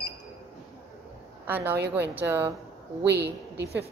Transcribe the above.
And now you're going to weigh the